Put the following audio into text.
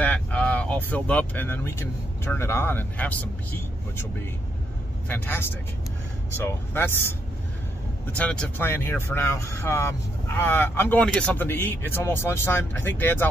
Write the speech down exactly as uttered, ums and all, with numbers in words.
That uh, all filled up, and then we can turn it on and have some heat, which will be fantastic. So that's the tentative plan here for now. Um, uh, I'm going to get something to eat. It's almost lunchtime. I think Dad's out.